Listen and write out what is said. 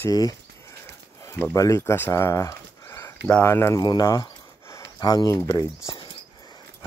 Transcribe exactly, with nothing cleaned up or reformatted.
Kasi babalik ka sa daanan mo na hanging bridge.